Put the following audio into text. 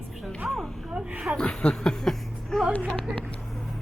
O, Goldan. Goldan.